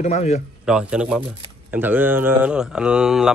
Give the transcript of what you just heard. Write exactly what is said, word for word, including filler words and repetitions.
Nước mắm chưa? Rồi cho nước mắm rồi. Em thử nó, anh Lâm.